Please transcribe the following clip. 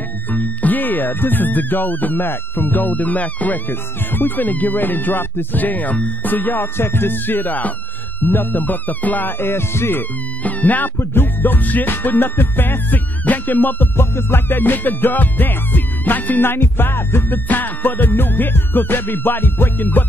Yeah, this is the Golden Mac from Golden Mac Records. We finna get ready and drop this jam, so y'all check this shit out. Nothing but the fly ass shit. Now I produce dope shit with nothing fancy. Yanking motherfuckers like that nigga Dirk Dancy. 1995 is the time for the new hit, cause everybody breaking but